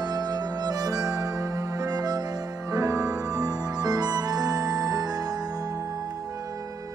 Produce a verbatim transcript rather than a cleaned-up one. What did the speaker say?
(no speech)